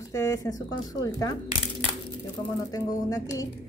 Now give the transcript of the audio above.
Ustedes en su consulta, yo como no tengo una aquí,